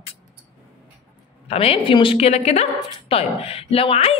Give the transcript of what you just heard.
تمام؟ في مشكلة كده؟ طيب لو عايز.